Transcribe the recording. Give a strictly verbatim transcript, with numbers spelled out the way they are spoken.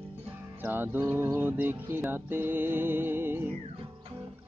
চাঁদও দেখি রাতে।